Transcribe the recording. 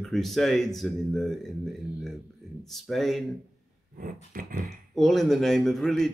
Crusades and in Spain, all in the name of religion.